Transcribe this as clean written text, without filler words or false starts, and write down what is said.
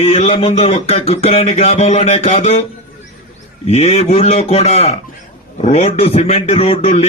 ఇళ్ల ముందు ఒక్క కుక్కరేణి గ్రామంలోనే కాదు, ఏ ఊళ్ళో కూడా road, cement road.